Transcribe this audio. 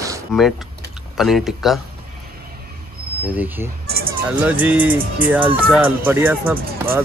Met paneer tikka, ये देखिए। Hello जी, की हाल चाल? बढ़िया सब।